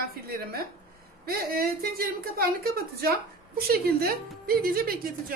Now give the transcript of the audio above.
Karanfillerimi ve tenceremin kapağını kapatacağım. Bu şekilde bir gece bekleteceğim.